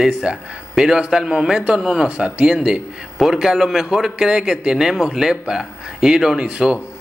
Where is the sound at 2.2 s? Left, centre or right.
Right.